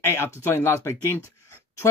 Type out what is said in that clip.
8 after 9 lost by Ghent.